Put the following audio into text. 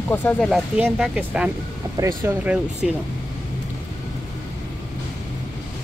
Cosas de la tienda que están a precio reducido.